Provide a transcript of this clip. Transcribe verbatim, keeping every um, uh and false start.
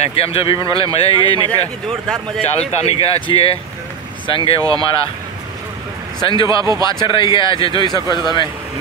કેમ છે બિપિન? ભલે મજા આવી ગઈ? નીકળ્યા, જોરદાર મજા. ચાલતા નીકળ્યા છીએ. સંગે એવો અમારા સંજુ બાપુ પાછળ રહી ગયા છે, જોઈ શકો છો તમે.